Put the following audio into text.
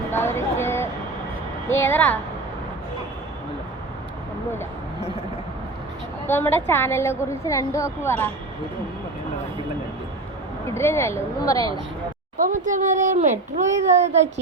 അവർക്ക് നീ ഏതടാ? ഒന്നുമില്ല. അപ്പൊ നമ്മുടെ ചാനലിനെ കുറിച്ച് രണ്ടു വാക്ക് പറ. ഇതിലെ ഒന്നും പറയണ്ട. അപ്പൊ മറ്റേ മെട്രോ.